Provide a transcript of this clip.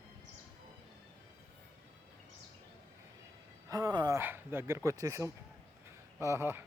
దగ్గరకు వచ్చేసాం. ఆహా.